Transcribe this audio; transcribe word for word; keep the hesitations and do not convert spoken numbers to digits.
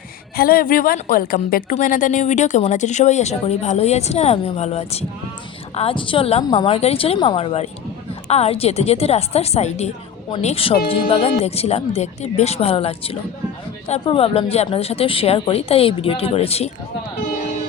Hello everyone, welcome back to my another new video. কেমন আছেন সবাই? আশা করি ভালোই আছেন আর আমিও ভালো আছি। আজ চললাম মামার গাড়ি চড়ে মামার বাড়ি। আর যেতে যেতে রাস্তার সাইডে অনেক সবজির বাগান দেখছিলাম, দেখতে বেশ ভালো লাগছিল। তারপর ভাবলাম যে আপনাদের সাথেও শেয়ার করি, তাই এই ভিডিওটি করেছি।